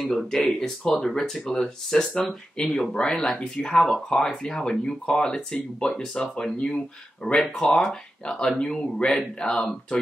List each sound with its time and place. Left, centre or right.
0.1 s speech: centre
7.3 s speech: centre
7.7 s speech: centre